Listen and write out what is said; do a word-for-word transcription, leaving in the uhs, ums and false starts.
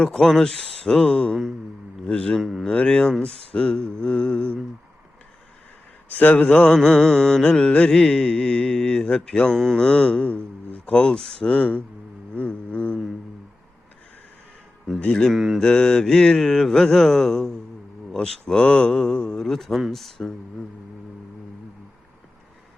Konuşsun, hüzünler yansın. Sevdanın elleri hep yalnız kalsın. Dilimde bir veda, aşklar utansın.